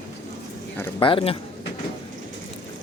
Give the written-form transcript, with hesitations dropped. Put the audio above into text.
Реберня.